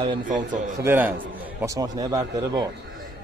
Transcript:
Naverni solib qilib beramiz. Boshqa mashinaga barteri bor.